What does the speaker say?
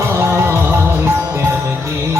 তেমনি।